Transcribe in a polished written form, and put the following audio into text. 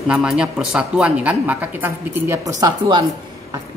Namanya persatuan ya kan, maka kita harus bikin dia persatuan.